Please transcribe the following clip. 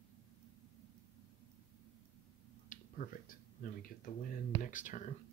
Perfect. Then we get the win next turn.